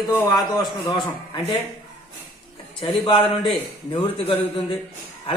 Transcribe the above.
వాతోష్ణ దోషం అంటే చలి బాధ నుండి నివృత్తి కలుగుతుంది.